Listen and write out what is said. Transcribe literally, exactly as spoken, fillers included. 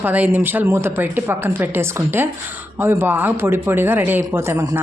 పదహైదు నిమిషాలు మూత పెట్టి పక్కన పెట్టేసుకుంటే అవి బాగా పొడి పొడిగా రెడీ అయిపోతాయి మనకు.